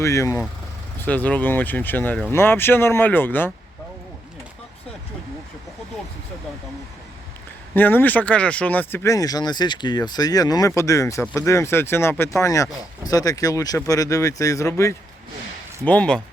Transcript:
Все зробимо чин-чинарем. Ну, а взагалі нормальок, да? Та ого, ні, так все чітко, вообще, по ходовці все, да, там вообще. Ні, ну Міша каже, що на сцепленні ще насічки є, все є. Ну ми подивимося. Подивимося, ціна питання. Все-таки лучше передивитися і зробити. Бомба?